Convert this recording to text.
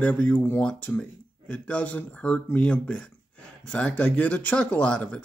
Whatever you want to me. It doesn't hurt me a bit. In fact, I get a chuckle out of it.